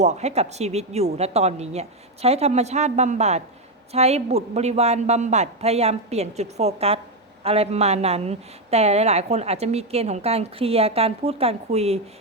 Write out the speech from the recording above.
วกให้กับชีวิตอยู่ณตอนนี้ใช้ธรรมชาติบำบัด ใช้บุตรบริวารบำบัด พยายามเปลี่ยนจุดโฟกัสอะไรประมาณนั้น แต่หลาย ๆ คนอาจจะมีเกณฑ์ของการเคลียร์การพูดการคุย